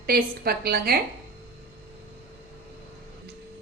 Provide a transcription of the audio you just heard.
Taste பார்க்கலாங்க.